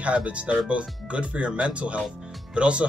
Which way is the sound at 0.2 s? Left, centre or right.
Right.